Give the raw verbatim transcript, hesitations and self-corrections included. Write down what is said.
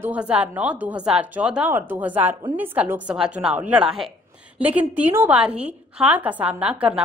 दो हज़ार नौ, दो हज़ार चौदह और दो हज़ार उन्नीस का लोकसभा चुनाव लड़ा है, लेकिन तीनों बार ही हार का सामना करना।